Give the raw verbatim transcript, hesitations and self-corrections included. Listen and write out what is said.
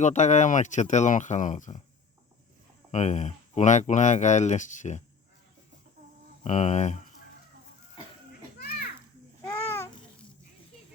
গোটা গায়ে মাখছে তেল মাখানো মতো। ওই কুড়ায় কুড়ায় গায়ে লেসছে। হ্যাঁ।